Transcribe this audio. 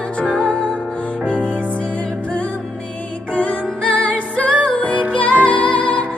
이 슬픔이 끝날 수 있게.